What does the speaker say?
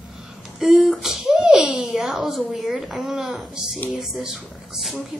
Okay, that was weird. I'm gonna see if this works. Some people.